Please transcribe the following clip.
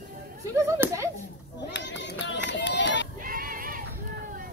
Suga's on the bench?